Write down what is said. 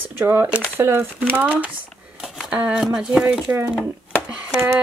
Drawer is full of masks, my deodorant, hair.